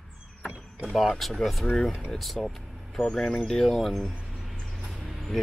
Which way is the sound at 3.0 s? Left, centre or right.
Centre.